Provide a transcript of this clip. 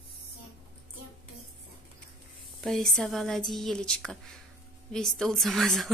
Порисовала одеялечко. Весь стол замазала.